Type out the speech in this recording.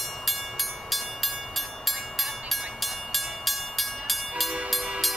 Break that thing by touching it? No.